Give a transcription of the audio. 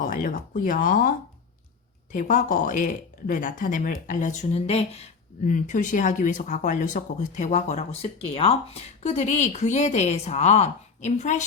완료 맞고요. 대과거를 나타냄을 알려주는데 표시하기 위해서 과거 완료 썼고 그래서 대과거라고 쓸게요. 그들이 그에 대해서 impression.